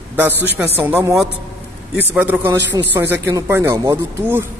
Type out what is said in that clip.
da suspensão da moto. E você vai trocando as funções aqui no painel. Modo Tour.